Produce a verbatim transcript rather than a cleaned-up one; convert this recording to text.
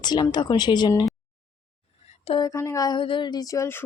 ছিলাম তখন, সেই জন্যে। তো এখানে গায়ে হলুদের রিচুয়াল।